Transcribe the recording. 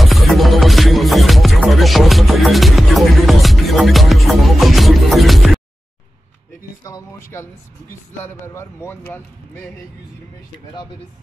Hepiniz kanalıma hoş geldiniz. Bugün sizlerle beraber Mondial MH125 ile beraberiz.